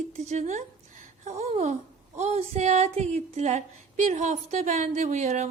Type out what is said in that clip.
Gitti canım? Ha, o mu? O seyahate gittiler. Bir hafta bende bu yaramaz.